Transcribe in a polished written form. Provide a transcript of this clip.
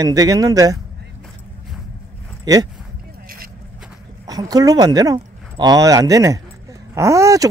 안 되겠는데? 예? 한 클럽 안 되나? 아, 안 되네. 아, 조금.